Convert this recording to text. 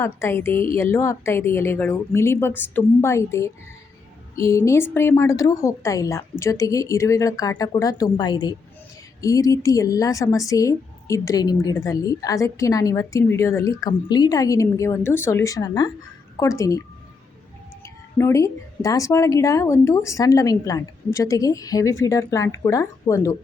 ಆಗ್ತಾ ಇದೆ, ಎಲ್ಲೋ ಆಗ್ತಾ ಇದೆ ಎಲೆಗಳು, ಮಿಲಿಬಗ್ಸ್ ತುಂಬ ಇದೆ. ಏನೇ ಸ್ಪ್ರೇ ಮಾಡಿದ್ರೂ ಹೋಗ್ತಾ ಇಲ್ಲ. ಜೊತೆಗೆ ಇರುವೆಗಳ ಕಾಟ ಕೂಡ ತುಂಬ ಇದೆ. ಈ ರೀತಿ ಎಲ್ಲ ಸಮಸ್ಯೆ ಇದ್ದರೆ ನಿಮ್ಮ ಗಿಡದಲ್ಲಿ, ಅದಕ್ಕೆ ನಾನು ಇವತ್ತಿನ ವಿಡಿಯೋದಲ್ಲಿ ಕಂಪ್ಲೀಟಾಗಿ ನಿಮಗೆ ಒಂದು ಸೊಲ್ಯೂಷನನ್ನು ಕೊಡ್ತೀನಿ. ನೋಡಿ, ದಾಸವಾಳ ಗಿಡ ಒಂದು ಸನ್ ಲವಿಂಗ್ ಪ್ಲಾಂಟ್, ಜೊತೆಗೆ heavy feeder plant ಕೂಡ ಒಂದು.